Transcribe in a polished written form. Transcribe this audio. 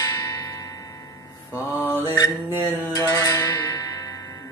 Falling in love.